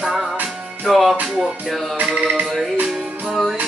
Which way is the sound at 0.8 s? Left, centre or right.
Centre.